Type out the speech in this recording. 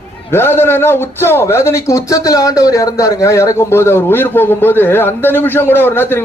வேதனைனா உச்சம், வேதனைக்கு உச்சத்துல ஆண்டவர் இறந்தாருங்க. இறக்கும் போது, அவர் உயிர் போகும்போது அந்த நிமிஷம் கூட அவர் என்ன தெரியுங்களா?